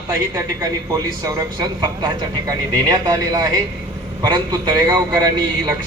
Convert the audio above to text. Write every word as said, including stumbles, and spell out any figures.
आताही त्या ठिकाणी पोलीस संरक्षण सप्ताहाच्या ठिकाणी देण्यात आलेलं आहे. परंतु तळेगावकरांनी लक्ष.